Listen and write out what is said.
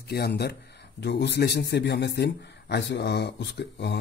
के अंदर जो उस रिलेशन से भी हमें सेम आइसो उस।